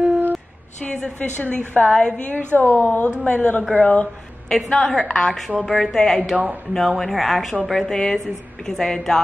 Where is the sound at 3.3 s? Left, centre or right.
Left.